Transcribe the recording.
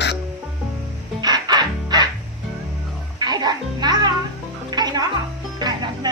I don't know. I know. I don't know.